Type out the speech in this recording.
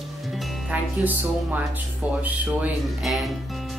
Thank you so much for showing and